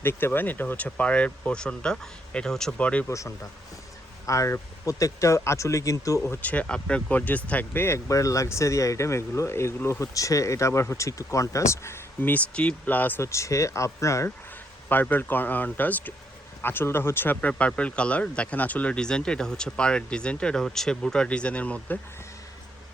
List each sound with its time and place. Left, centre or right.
0.0 s speech: left
3.1 s speech: left
6.2 s speech: left
6.5 s speech: centre; by 12.3 s left
12.3 s speech: centre
13.2 s speech: left
14.8 s speech: left
17.5 s speech: centre